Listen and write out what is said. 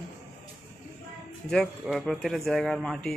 যাক, প্রত্যেকটা জায়গার মাটি।